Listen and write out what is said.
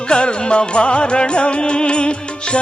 కర్మ వారణం.